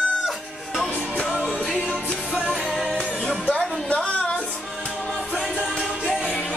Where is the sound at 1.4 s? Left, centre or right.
Centre.